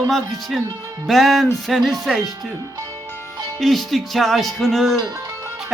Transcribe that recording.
Olmak için ben seni seçtim. İçtikçe aşkını.